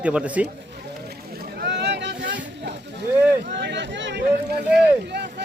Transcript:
দেখতে পারতেছি।